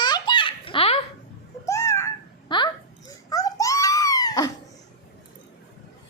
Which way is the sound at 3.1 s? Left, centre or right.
Centre.